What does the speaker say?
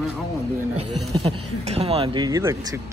I don't want to be in that video. Come on, dude. You look too